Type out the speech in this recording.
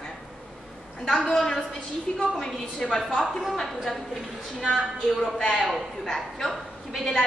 Andando nello specifico, come vi dicevo, Health Optimum è il progetto di telemedicina europeo più vecchio, che vede la